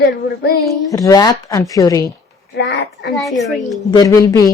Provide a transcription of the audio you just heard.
There will be wrath and fury. Wrath and fury. There will be.